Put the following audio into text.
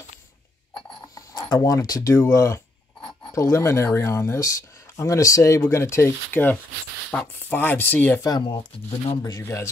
I wanted to do a preliminary on this. I'm going to say we're going to take about 5 CFM off the numbers you guys.